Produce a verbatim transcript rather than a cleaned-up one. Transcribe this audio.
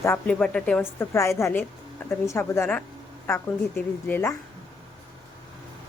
तर आपले बटाटे मस्त फ्राय झालेत. आता मी साबुदाणा टाकून घेते भिजलेला.